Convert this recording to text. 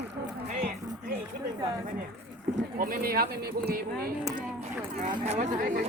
ให้อีกชุดหนึ่งก่อนใช่ไหมเนี่ย ผมไม่มีครับไม่มีพรุ่งนี้พรุ่งนี้ แต่ว่าจะให้